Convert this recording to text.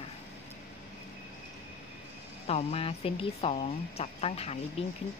ต่อมาเส้นที่2จับตั้งฐานริบบิ้นขึ้น